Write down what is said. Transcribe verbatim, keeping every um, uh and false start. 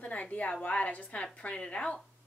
Then I D I Y'd, I just kind of printed it out.